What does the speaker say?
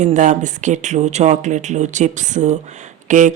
కింద బిస్కెట్లు, చాక్లెట్లు, చిప్స్, కేక్.